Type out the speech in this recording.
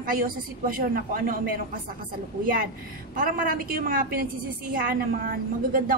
Kayo sa sitwasyon na kung ano meron ka sa kasalukuyan. Parang marami kayong mga pinagsisisihan ng mga magagandang